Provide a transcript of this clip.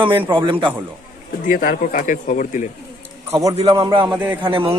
Main প্রবলেমটা হলো। দিয়ে তারপর কাকে খবর দিলেন? খবর দিলাম আমরা আমাদের এখানে।